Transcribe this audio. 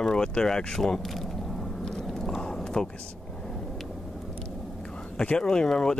Remember what their actual focus. I can't really remember what